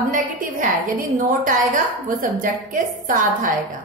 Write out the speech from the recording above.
अब नेगेटिव है, यदि नोट आएगा वो सब्जेक्ट के साथ आएगा।